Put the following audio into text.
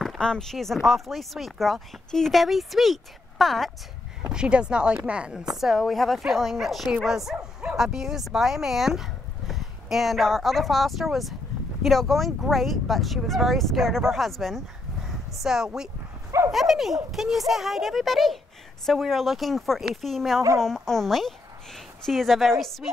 She is an awfully sweet girl. She's very sweet, but she does not like men. So we have a feeling that she was abused by a man, and our other foster was, you know, going great, but she was very scared of her husband. So we, Ebony, can you say hi to everybody? So we are looking for a female home only. She is a very sweet